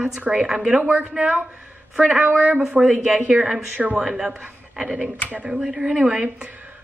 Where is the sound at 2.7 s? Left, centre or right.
Centre.